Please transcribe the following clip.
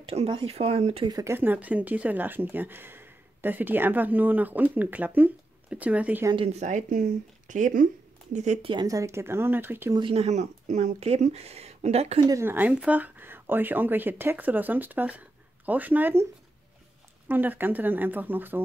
Und was ich vorher natürlich vergessen habe, sind diese Laschen hier. Dass wir die einfach nur nach unten klappen, beziehungsweise hier an den Seiten kleben. Ihr seht, die eine Seite klebt auch noch nicht richtig, muss ich nachher mal kleben. Und da könnt ihr dann einfach euch irgendwelche Tags oder sonst was rausschneiden und das Ganze dann einfach noch so.